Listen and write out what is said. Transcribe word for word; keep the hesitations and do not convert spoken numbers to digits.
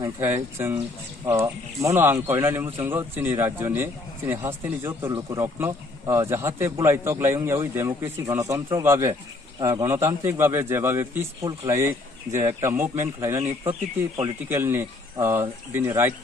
Hingkhai chwng mono ang koinani muchungo chini rajyoni chini hasteni joto lukurokno jahate bulai toklai wngyawi democracy গণতন্ত্র ভাবে গণতান্ত্রিক ভাবে যেভাবে peaceful khlai যে একটা মুভমেন্ট khlainani প্রতিটি পলিটিক্যাল ni bini right.